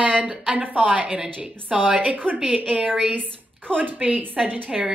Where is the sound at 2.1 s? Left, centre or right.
Right.